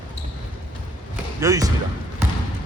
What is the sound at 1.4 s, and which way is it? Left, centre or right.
Speech, centre.